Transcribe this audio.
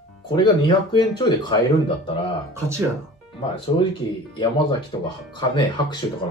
これが200円ちょいで買えるんだったら、勝ちやな。まあ正直山崎とかね、白州とか。